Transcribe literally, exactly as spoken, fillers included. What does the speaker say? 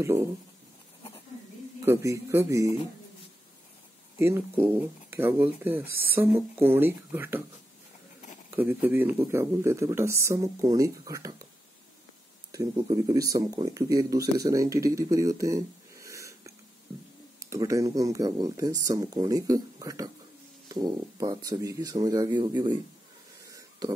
लो कभी कभी इनको क्या बोलते हैं, समकोणिक घटक। कभी कभी इनको क्या बोलते थे बेटा, समकोणिक घटक। तो इनको कभी कभी समकोणिक, क्योंकि एक दूसरे से नब्बे डिग्री पर ही होते हैं, तो बेटा इनको हम क्या बोलते हैं, समकोणिक घटक। तो बात सभी की समझ आ गई होगी भाई। तो।